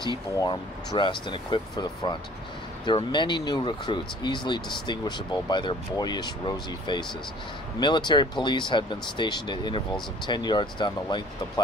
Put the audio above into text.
Keep warm, dressed, and equipped for the front. There were many new recruits, easily distinguishable by their boyish, rosy faces. Military police had been stationed at intervals of 10 yards down the length of the